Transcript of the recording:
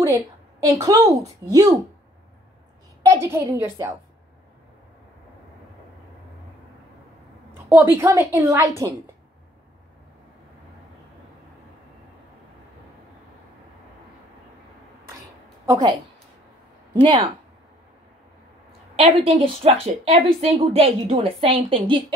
Includes you educating yourself or becoming enlightened. Okay. Now, everything is structured. Every single day you're doing the same thing.